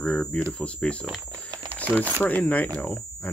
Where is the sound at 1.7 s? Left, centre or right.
Left.